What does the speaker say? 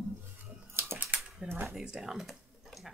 I'm gonna write these down. Okay.